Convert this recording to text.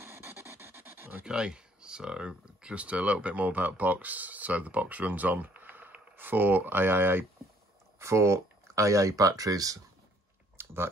Okay, so just a little bit more about box. So the box runs on four AA batteries that